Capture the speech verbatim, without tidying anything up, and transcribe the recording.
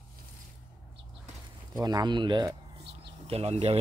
เพราะว่าน้ำเหลือ แกลลอนเดียว